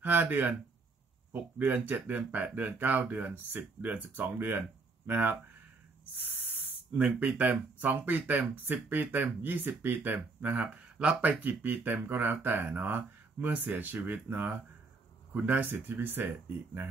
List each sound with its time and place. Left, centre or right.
0.0 s speech: right